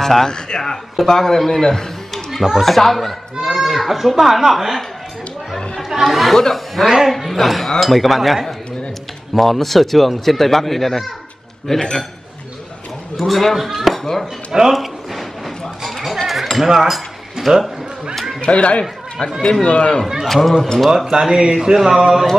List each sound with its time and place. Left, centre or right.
0.0 s a man's voice: centre
5.8 s chatter: centre
6.0 s a man's voice: centre
13.3 s speech: centre
14.7 s a sound: centre
16.3 s cutlery: centre
17.5 s a sound: centre
18.4 s speech: left
20.2 s a man's voice: centre
20.9 s speech: centre